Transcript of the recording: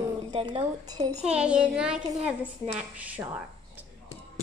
The lotus. Hey, and I can have a snapshot.